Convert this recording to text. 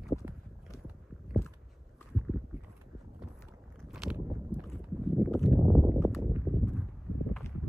(no speech)